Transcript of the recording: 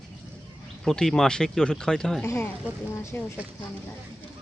প্রতি মাসে কি ওষুধ খাওয়াইতে হয়? হ্যাঁ, প্রতি মাসে ওষুধ খাওয়ানো লাগে।